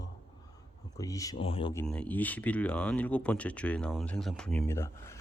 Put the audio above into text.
아까 20, 여기 있네. 21년 일곱 번째 주에 나온 생산품입니다.